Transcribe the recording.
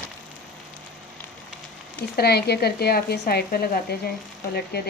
इस तरह एक एक करके आप ये साइड पर लगाते जाएं, पलट के।